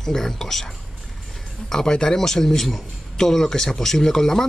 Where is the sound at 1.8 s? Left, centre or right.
Centre.